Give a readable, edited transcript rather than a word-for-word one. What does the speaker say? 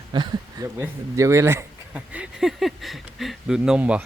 ยกเว้น ยกเว้นอะไร ดูดนมบ่